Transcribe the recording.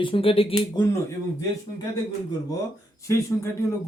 এই সংখ্যাটি কি গুণ্য, এবং যে সংখ্যাতে গুণ করব সেই সংখ্যাটি হলো।